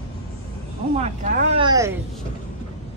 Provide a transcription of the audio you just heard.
Oh my God.